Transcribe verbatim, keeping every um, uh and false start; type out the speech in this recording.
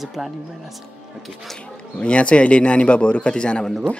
Planning भइरहेछ। Okay, यहाँ चाहिँ अहिले नानी बाबुहरू कतिजना भन्नुभयो?